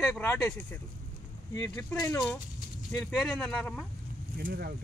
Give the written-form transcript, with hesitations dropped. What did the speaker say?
Type rod వేసేసారు. ఈ drip line దీని పేరు ఏందన్నారమ్మా?